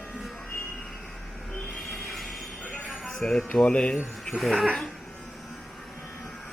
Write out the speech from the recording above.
স্যারের তোয়ালে ছোট হয়ে গেছে।